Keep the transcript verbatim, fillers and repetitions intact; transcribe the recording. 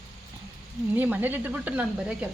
ನೀ ಮನೇಲಿ ಇದ್ಬಿಟ್ರೆ ನಾನು ಬರೇ ಕೆಲಸ.